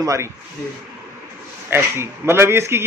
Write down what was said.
अलमारी जी। ऐसी, मतलब इसकी।